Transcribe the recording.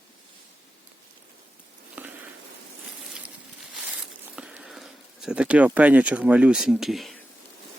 Це такий опенячок малюсенький.